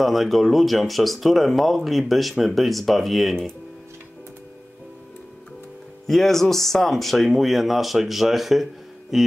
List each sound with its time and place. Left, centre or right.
0.0 s speech: centre
6.0 s speech: centre